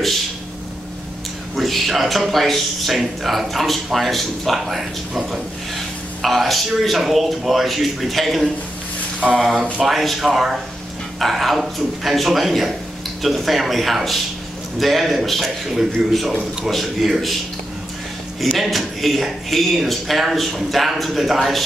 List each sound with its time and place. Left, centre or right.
1.5 s speech: centre
18.6 s speech: centre